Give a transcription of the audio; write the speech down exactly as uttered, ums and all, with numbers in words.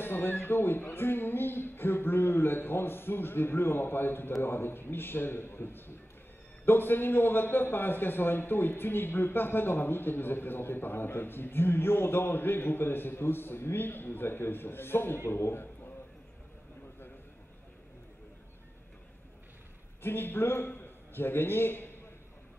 Sorrento et Tunique Bleue, la grande souche des Bleus, on en parlait tout à l'heure avec Michel Pelletier. Donc c'est le numéro vingt-neuf, Maresca Sorrento et Tunique Bleue par Panoramique. Elle nous est présentée par Alain Pelletier du Lion d'Angers que vous connaissez tous. C'est lui qui nous accueille sur son hippodrome. Tunique Bleue qui a gagné.